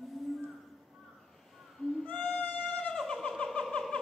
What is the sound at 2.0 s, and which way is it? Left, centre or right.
Music, left.